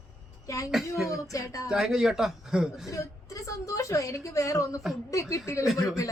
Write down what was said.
Thank you ചേട്ടാ. Thank you ചേട്ടാ. ഒത്തിരി ഒത്തിരി സന്തോഷമായി. എനിക്ക് വേറെ ഒന്നും ഫുഡ് കിട്ടിയില്ല, കുഴപ്പമില്ല.